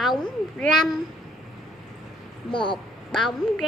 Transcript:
Bóng râm. Một bóng.